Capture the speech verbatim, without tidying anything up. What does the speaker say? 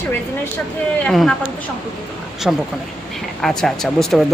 রেজিনের সাথে এখন আপাতত সম্পর্কিত না। সম্পর্ক নেই। হ্যাঁ। আচ্ছা আচ্ছা, বুঝতে পারছি।